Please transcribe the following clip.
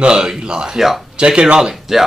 No, you lie. Yeah. J.K. Rowling. Yeah.